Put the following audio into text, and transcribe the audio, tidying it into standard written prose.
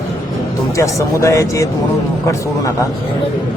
तुमच्या समुदायाचे आहेत म्हणून फुकट सोडू नका.